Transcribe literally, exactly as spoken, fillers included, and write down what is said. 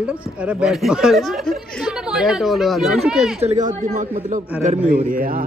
अरे bat ball bat ball वाले। कैसे चल गया दिमाग, मतलब गर्मी हो रही है यार।